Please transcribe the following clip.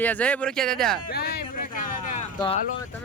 જય ભૂરખિયા દાદા. તો હાલો હવે તમે.